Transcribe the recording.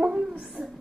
Mãos.